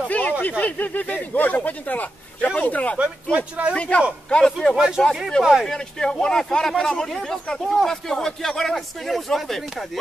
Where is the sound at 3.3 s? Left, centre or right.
Right.